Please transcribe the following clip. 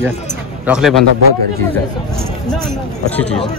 है, रख ले बंदा, बहुत प्यारी चीज़ है, अच्छी चीज़ है।